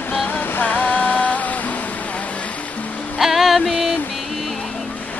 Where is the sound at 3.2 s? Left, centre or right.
Centre.